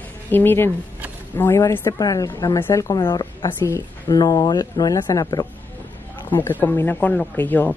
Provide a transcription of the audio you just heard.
Y miren, me voy a llevar este para la mesa del comedor, así, no en la cena, pero como que combina con lo que yo